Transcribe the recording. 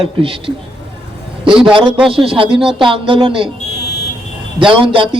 কৃষ্টি। এই ভারতবর্ষের স্বাধীনতা আন্দোলনে যেমন জাতি।